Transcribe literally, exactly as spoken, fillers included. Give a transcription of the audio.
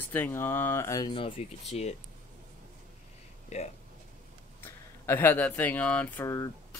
Thing on, I don't know if you could see it. Yeah. I've had that thing on for